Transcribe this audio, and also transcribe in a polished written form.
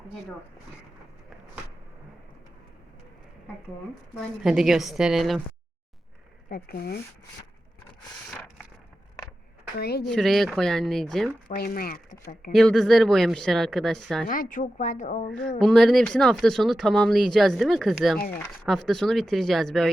Koca dost. Bakın. Böyle Hadi gösterelim. Bakın. Böyle Şuraya koy anneciğim. Boyama yaptık bakın. Yıldızları boyamışlar arkadaşlar. Ama çok fazla oldu. Bunların hepsini hafta sonu tamamlayacağız, değil mi kızım? Evet. Hafta sonu bitireceğiz böyle.